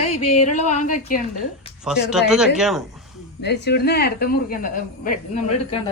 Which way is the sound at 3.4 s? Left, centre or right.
Left.